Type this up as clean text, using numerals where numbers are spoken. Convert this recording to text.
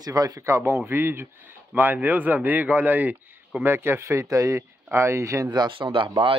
Se vai ficar bom o vídeo, mas meus amigos, olha aí como é que é feita aí a higienização das baias.